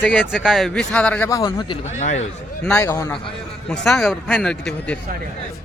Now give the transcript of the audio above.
घ्यायचं काय 20,000च्या भावान होतील का? नाही व्हायचं. नाही का होणार? मग सांगा बरं, फायनल किती होतील?